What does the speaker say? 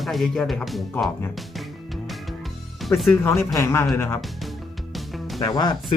ได้เยอะแยะเลยครับหมูกรอบเนี่ย ไปซื้อเขานี่แพงมากเลยนะครับ แต่ว่าซื้อ